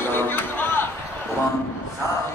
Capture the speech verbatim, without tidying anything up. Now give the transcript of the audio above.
ごばん。